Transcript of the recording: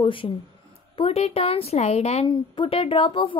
Portion. Put it on slide and put a drop of